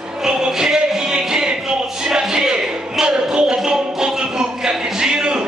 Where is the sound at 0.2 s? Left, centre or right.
Centre.